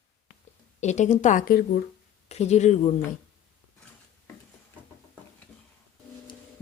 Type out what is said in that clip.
এটা কিন্তু আখের গুড়, খেজুরের গুড় নয়।